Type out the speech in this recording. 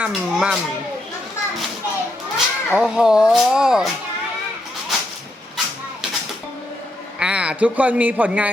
มัม โอ้โห ทุกคนมีผลงาน